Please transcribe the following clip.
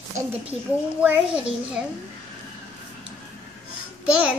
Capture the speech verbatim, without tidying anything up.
And the people were hitting him. Then